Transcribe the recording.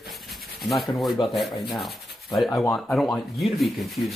I'm not going to worry about that right now. But I don't want you to be confused.